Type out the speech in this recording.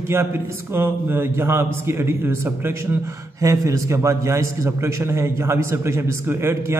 किया, फिर इसको यहाँ इसकी सब्ट्रैक्शन है, फिर इसके बाद यहाँ इसकी सब्ट्रैक्शन है, यहाँ भी सब्ट्रैक्शन, इसको ऐड किया।